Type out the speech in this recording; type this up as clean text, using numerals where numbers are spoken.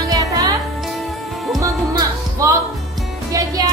गया था? घुमा घुमा वॉक क्या किया?